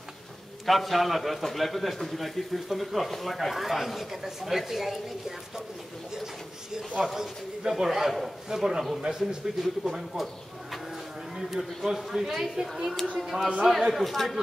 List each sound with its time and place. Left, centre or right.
0.7 s speech: centre
7.2 s speech: centre
9.6 s speech: centre
11.3 s speech: centre